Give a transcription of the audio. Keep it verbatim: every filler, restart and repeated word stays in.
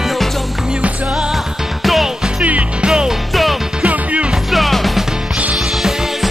No dumb commuter. Don't need no dumb commuter. There's